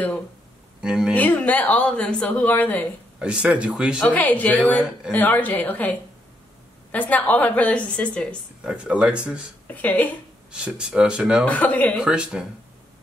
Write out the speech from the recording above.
And then you've met all of them, so who are they? I just said Jaquisha, okay, Jalen, and RJ. Okay. That's not all my brothers and sisters. Alexis. Okay. Chanel. Okay. Christian.